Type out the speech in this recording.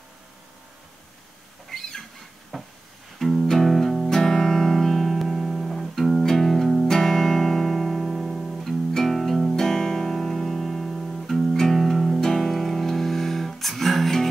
Tonight.